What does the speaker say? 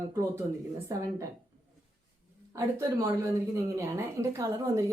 Cloth വന്നിരിക്കുന്നത്. 710. അടുത്തൊരു model വന്നിരിക്കുന്നത് ഇങ്ങനെയാണ്. ഇതിന്റെ കളർ വന്നിരിക്കുന്നത്.